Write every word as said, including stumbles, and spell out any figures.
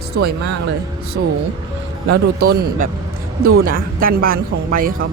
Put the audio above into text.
สวยมากเลย สูง แล้วดูต้นแบบดูนะ การบานของใบเขา